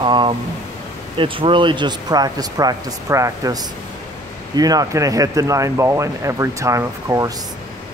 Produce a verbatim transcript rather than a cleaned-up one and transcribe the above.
Um, it's really just practice, practice, practice. You're not gonna hit the nine ball in every time, of course.